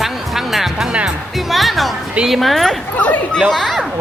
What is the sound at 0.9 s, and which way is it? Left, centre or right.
Speech, centre.